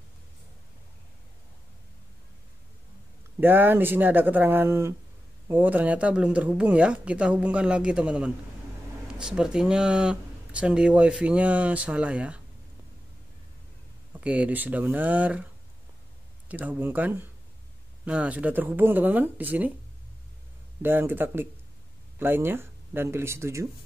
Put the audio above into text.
Dan di sini ada keterangan, oh ternyata belum terhubung ya. Kita hubungkan lagi teman-teman. Sepertinya sandi WiFi-nya salah ya. Oke, ini sudah benar. Kita hubungkan. Nah, sudah terhubung teman-teman di sini. Dan kita klik lainnya dan pilih setuju.